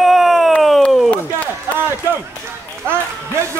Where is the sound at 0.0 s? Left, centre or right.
Centre.